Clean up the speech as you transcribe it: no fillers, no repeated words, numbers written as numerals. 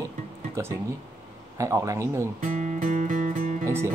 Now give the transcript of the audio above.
ให้เกิดเสียงนี้ ให้ออกแรงนิดนึง ให้เสียง